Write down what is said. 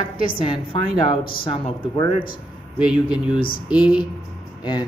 Practice and find out some of the words where you can use a and.